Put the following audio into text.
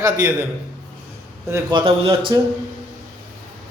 টাকা দিয়ে দেবে। এদের কথা বোঝাচ্ছে।